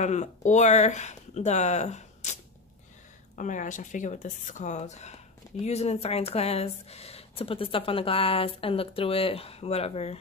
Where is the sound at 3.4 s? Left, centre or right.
Left.